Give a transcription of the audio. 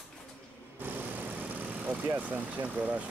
O piață în centrul orașului.